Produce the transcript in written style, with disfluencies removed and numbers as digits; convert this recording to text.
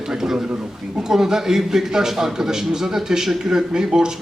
Bu konuda Eyüp Bektaş arkadaşımıza da teşekkür etmeyi borç.